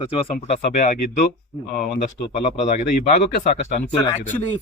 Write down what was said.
ಸಚಿವ ಸಂಪುಟ ಸಭೆ ಆಗಿದ್ದು ಒಂದಷ್ಟು ಫಲಪ್ರದ ಆಗಿದೆ. ಈ ಭಾಗಕ್ಕೆ ಸಾಕಷ್ಟು ಅನುಕೂಲ ಆಗಿದೆ. ಆಕ್ಚುಲಿ.